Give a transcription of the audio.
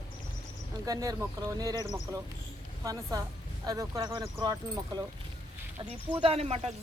గన్నేరు మొక్కలు, నేరేడు మొక్కలు, పనస, అది ఒక రకమైన క్రోటన్ మొక్కలు, అది పూదానిమ్మ అంటారు.